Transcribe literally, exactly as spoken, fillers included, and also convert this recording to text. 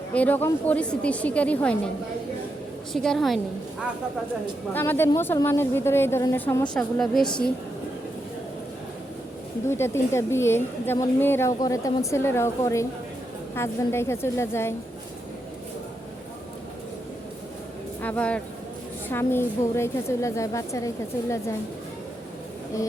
এরকম পরিস্থিতির শিকারই হয়নি, শিকার হয়নি। আমাদের মুসলমানের ভিতরে এই ধরনের সমস্যাগুলো বেশি। দুইটা তিনটা বিয়ে যেমন মেয়েরাও করে তেমন ছেলেরাও করে, হাজব্যান্ড রেখে চলে যায়, আবার স্বামী বউ রেখে চলে যায়, বাচ্চা রেখে চলে যায়। এই।